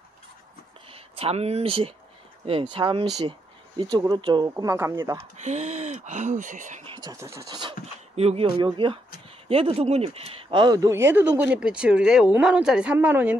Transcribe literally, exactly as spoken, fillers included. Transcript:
잠시, 예, 잠시 이쪽으로 조금만 갑니다. 아유 세상에. 자자자자자. 여기요, 여기요. 얘도 둥근잎. 아유, 얘도 둥근잎 배치율이래. 오만 원짜리 삼만 원인데.